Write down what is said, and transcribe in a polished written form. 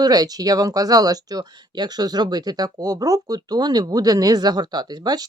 До речі, я вам казала, що якщо зробити таку обробку, то не буде низ загортатись. Бачите?